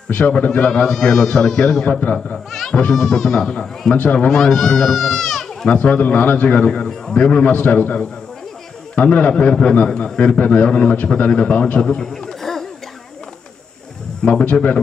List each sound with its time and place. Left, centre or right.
0.1 s a man's voice: left
0.8 s speech: centre
1.9 s a man's voice: left
2.5 s a sound: centre
2.9 s speech: centre
3.9 s a man's voice: left
4.3 s speech: centre
5.7 s a man's voice: left
8.9 s a man's voice: left
12.3 s a sound: centre
14.2 s a man's voice: left